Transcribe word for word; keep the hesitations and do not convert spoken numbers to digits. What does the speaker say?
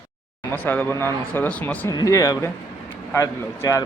મસાલો બનાવવાનું સરસ મશીન છે આપણે. હાથલો ચાર.